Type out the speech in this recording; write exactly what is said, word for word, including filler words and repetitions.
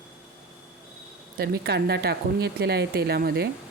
तर मी कांदा टाकून घेतलेला आहे तेलामध्ये.